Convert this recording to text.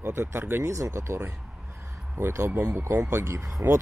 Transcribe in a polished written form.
Вот этот организм, который у этого бамбука, он погиб. Вот.